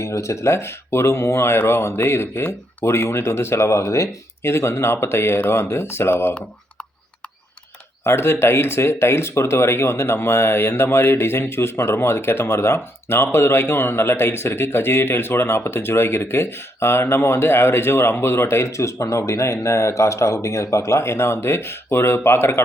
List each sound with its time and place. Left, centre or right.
0.0 s speech: left
8.0 s speech: left